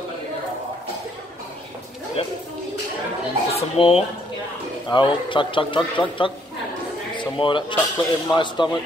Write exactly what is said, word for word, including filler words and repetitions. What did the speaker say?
Yep. And for some more. Oh, chug, chug, chug, chug, chug. Some more of that chocolate in my stomach.